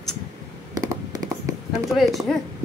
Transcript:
আমি চলে যাচ্ছি। হ্যাঁ।